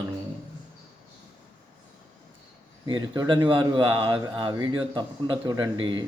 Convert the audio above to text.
మీరు చూడని వారు ఆ వీడియో తప్పకుండా చూడండి.